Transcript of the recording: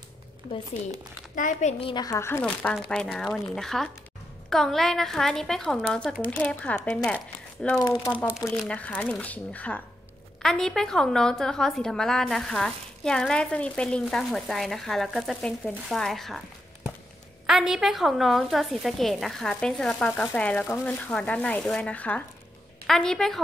เบอร์4ได้เป็นนี่นะคะ ขนมปังไปนะวันนี้นะคะ กล่องแรกนะคะอันนี้เป็นของน้องจากกรุงเทพค่ะ เป็นแบบโลปอมปอมปุรินนะคะ1ชิ้นค่ะ อันนี้เป็นของน้องจากนครศรีธรรมราชนะคะ อย่างแรกจะมีเป็นลิงตามหัวใจนะคะ แล้วก็จะเป็นเฟรนช์ฟรายค่ะ อันนี้เป็นของน้องจากศรีสะเกษนะคะ เป็นซาลาเปากาแฟแล้วก็เงินทอนด้านในด้วยนะคะ อันนี้เป็นของ